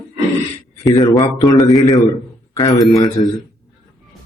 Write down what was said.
ही जर वाफ तोंडात गेल्यावर काय होईल माणसाचं?